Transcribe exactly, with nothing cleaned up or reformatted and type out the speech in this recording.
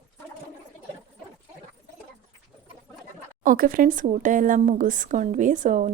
Okay friends, ಊಟ ಎಲ್ಲ ಮುಗಿಸ್ಕೊಂಡ್ವಿ. So.